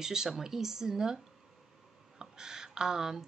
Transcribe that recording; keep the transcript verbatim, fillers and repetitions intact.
是什么意思呢？好，啊。